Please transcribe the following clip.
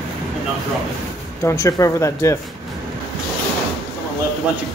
And not drop it. Don't trip over that diff. Someone left a bunch of